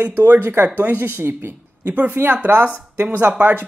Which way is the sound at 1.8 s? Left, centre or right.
Right.